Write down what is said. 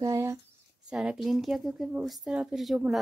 लगाया, सारा क्लीन किया, क्योंकि वो उस तरह फिर जो।